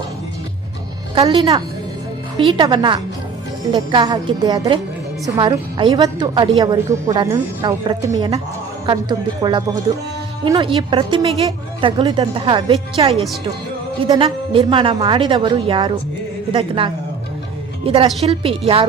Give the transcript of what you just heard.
ಕಲ್ಲಿನ ಪೀಠವನ್ನು ಲೆಕ್ಕ ಹಾಕಿದ್ದೆ ಆದರೆ ಸುಮಾರು 50 ಅಡಿಯವರೆಗೂ ಕೂಡ ನಾವು ಪ್ರತಿಮೆಯನ್ನು ಕಣ್ತುಂಬಿಕೊಳ್ಳಬಹುದು. ಇನ್ನು ಈ ಪ್ರತಿಮೆಗೆ ತಗುಲಿದಂತಹ ವೆಚ್ಚ ಎಷ್ಟು, ಇದನ್ನು ನಿರ್ಮಾಣ ಮಾಡಿದವರು ಯಾರು, ಇದರ ಶಿಲ್ಪಿ ಯಾರು?